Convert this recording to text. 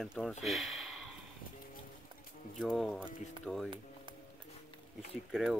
Entonces, yo aquí estoy y sí creo.